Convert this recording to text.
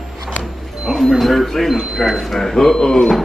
I don't remember ever seeing a trash bag. Uh-oh.